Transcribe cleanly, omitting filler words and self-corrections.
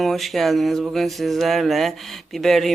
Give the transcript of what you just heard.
Hoş geldiniz. Bugün sizlerle biberli.